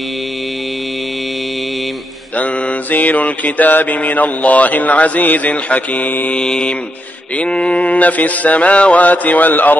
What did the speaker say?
تنزيل الكتاب من الله العزيز الحكيم. إن في السماوات والأرض.